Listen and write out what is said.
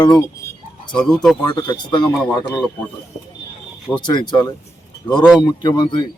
చదువుతో పాటు ఖచ్చితంగా మనం ఆటలలో ప్రోత్సహించాలి. గౌరవ ముఖ్యమంత్రి.